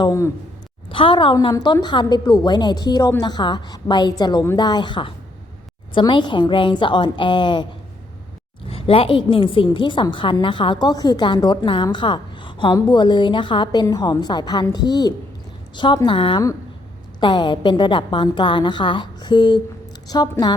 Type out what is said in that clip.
รง ถ้าเรานำต้นพันธุ์ไปปลูกไว้ในที่ร่มนะคะ ใบจะล้มได้ค่ะ จะไม่แข็งแรงจะอ่อนแอ และอีกหนึ่งสิ่งที่สำคัญนะคะก็คือการรดน้ำค่ะ หอมบัวเลยนะคะ เป็นหอมสายพันธุ์ที่ ชอบน้ำ แต่เป็นระดับปานกลางนะคะ คือชอบน้ำ